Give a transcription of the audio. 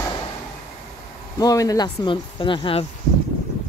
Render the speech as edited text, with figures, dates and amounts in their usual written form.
More in the last month than I have.